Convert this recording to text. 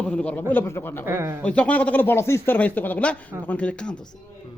প্রশ্ন করবা, ওগুলো প্রশ্ন কর না। ওই যখন কথাগুলো বলছে স্তর ভাই স্তর কথাগুলো, তখন খালি কাঁদছে।